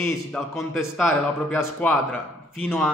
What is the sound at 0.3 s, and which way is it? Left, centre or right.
A man's voice, centre.